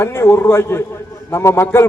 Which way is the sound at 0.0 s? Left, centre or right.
Left.